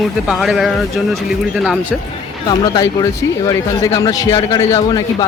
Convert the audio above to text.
মুহূর্তে পাহাড়ে বেড়ানোর জন্য শিলিগুড়িতে নামছে, তো আমরা তাই করেছি। এবার এখান থেকে আমরা শেয়ার কারে যাবো নাকি।